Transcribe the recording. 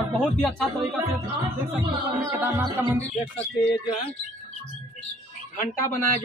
बहुत ही अच्छा तरीका से देख सकते हैं ऊपर में केदारनाथ का मंदिर देख सकते हैं। ये जो है घंटा बनाया गया।